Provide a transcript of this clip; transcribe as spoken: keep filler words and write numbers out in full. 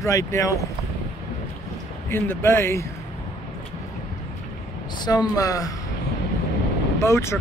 Right now in the bay, some uh, boats are